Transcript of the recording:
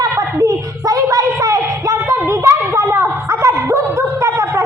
पत्नी सईबाई साहेब यांचं निधन झालं. आता दूध दुभत्याचा.